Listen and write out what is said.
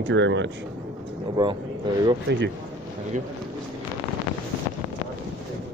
You very much. No problem. There you go. Thank you. Thank you.